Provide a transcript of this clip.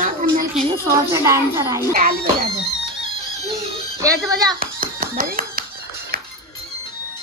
Thumbnail खींचे, 100 से dancer I. ताली बजा दो। कैसे बजा? बजे।